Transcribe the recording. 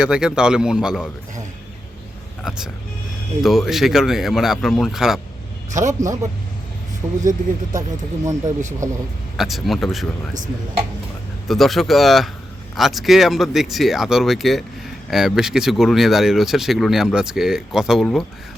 থাকেন তাহলে মন ভালো হবে। হ্যাঁ। আচ্ছা, তো সেই কারণে মানে আপনার মন খারাপ? খারাপ না, বাট সবুজের দিকে একটু তাকায় থেকে মনটা বেশি ভালো হবে। আচ্ছা, মনটা বেশি ভালো হয়। বিসমিল্লাহ। তো দর্শক, আজকে আমরা দেখছি আতর ভাইকে বেশ কিছু গরু নিয়ে দাঁড়িয়ে রয়েছে, সেগুলো নিয়ে আমরা আজকে কথা বলবো।